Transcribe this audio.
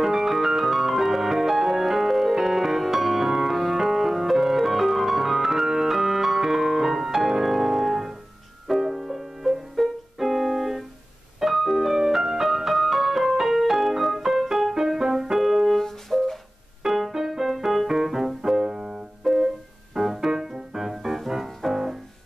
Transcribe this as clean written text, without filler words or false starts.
(no speech)